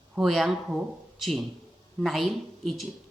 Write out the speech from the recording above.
होयांग हो चीन, Nile Egypt.